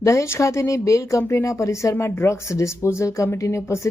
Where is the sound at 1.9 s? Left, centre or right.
Left.